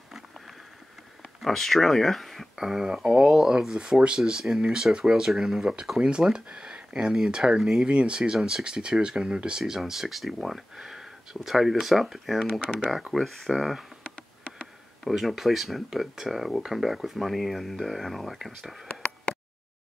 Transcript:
Australia, all of the forces in New South Wales are going to move up to Queensland, and the entire Navy in Sea Zone 62 is going to move to Sea Zone 61. So we'll tidy this up, and we'll come back with, well, there's no placement, but we'll come back with money and all that kind of stuff.